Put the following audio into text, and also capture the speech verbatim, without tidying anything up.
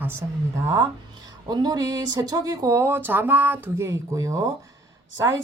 같습니다. 온누리 세 촉이고 자마 두 개 있고요. 사이즈.